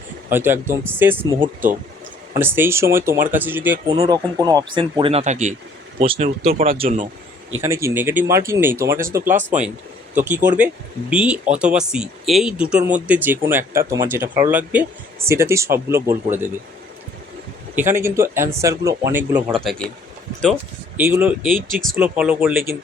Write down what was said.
হয়তো একদম শেষ মুহূর্ত, মানে সেই সময় তোমার কাছে যদি কোনো রকম কোনো অপশান পড়ে না থাকে প্রশ্নের উত্তর করার জন্য, এখানে কি নেগেটিভ মার্কিং নেই, তোমার কাছে তো প্লাস পয়েন্ট। তো কী করবে? বি অথবা সি, এই দুটোর মধ্যে যে কোনো একটা তোমার যেটা ভালো লাগবে সেটাতেই সবগুলো গোল করে দেবে। এখানে কিন্তু অ্যান্সারগুলো অনেকগুলো ভরা থাকে। তো এই ট্রিক্সগুলো ফলো করলে কিন্তু।